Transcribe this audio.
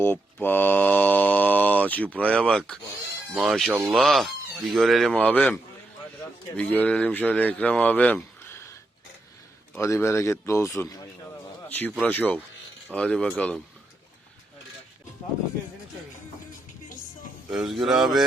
Hoppa, çipraya bak. Maşallah. Bir görelim abim. Bir görelim şöyle Ekrem abim. Hadi bereketli olsun. Çipra Şov. Hadi bakalım. Özgür abi.